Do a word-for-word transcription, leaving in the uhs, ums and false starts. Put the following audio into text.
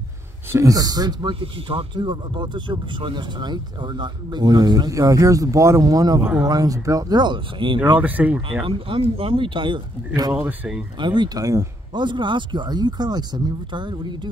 So you got friends, Mike, that you talked to about this? You'll be showing this tonight, or not? Maybe not Oh, yeah, tonight. Yeah, here's the bottom one of Wow. Orion's Belt. They're all the same. They're all the same. Yeah. I'm, I'm, I'm retired. They're all the same. I retire. Well, I was going to ask you, are you kind of like semi-retired? What do you do?